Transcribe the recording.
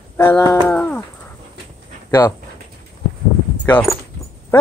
Bella! Go. Go.